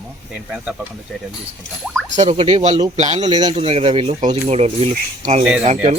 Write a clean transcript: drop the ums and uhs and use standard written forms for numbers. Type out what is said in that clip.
దీనిపైన తప్పకుండా చర్యలు తీసుకుంటాం. సార్, ఒకటి వాళ్ళు ప్లాన్లో లేదంటున్నారు కదా వీళ్ళు, హౌసింగ్ బోర్డు వాళ్ళు, వీళ్ళు కాలనీ. లేదండి.